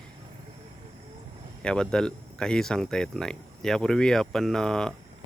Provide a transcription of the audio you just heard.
याबद्दल काहीही सांगता येत नाही. यापूर्वी आपण.